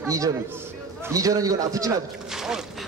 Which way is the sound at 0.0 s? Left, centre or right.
Right.